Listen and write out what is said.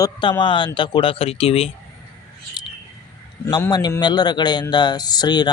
ಪುರುಷೋತ್ತಮ ಅಂತ ಕೂಡ ಕರಿತೀವಿ. ನಮ್ಮ ನಿಮ್ಮೆಲ್ಲರ ಕಡೆಯಿಂದ ಶ್ರೀ.